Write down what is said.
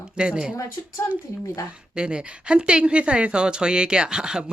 그래서 네네. 정말 추천드립니다. 네네. 한땡 회사에서 저희에게